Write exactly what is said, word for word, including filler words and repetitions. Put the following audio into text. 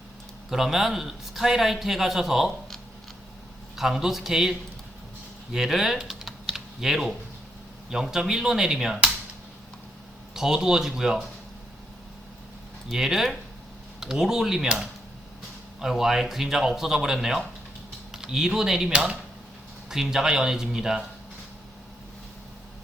그러면 skylight에 가셔서 강도 스케일 얘를 얘로 영 점 일로 내리면 더 어두워지고요. 얘를 오로 올리면, 아이고, 아예 그림자가 없어져 버렸네요. 이로 내리면 그림자가 연해집니다.